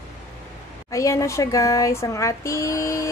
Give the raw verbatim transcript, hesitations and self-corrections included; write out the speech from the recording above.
Ayan na siya guys, ang ating